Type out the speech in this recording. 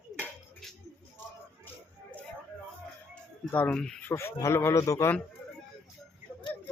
দারুণ, সব ভালো ভালো দোকান।